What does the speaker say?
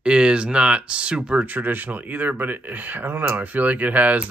is not super traditional either, but I don't know. I feel like it has